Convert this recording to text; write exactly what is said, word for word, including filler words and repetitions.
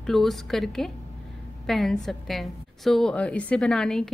Close करके पहन सकते हैं। सो, इसे बनाने के।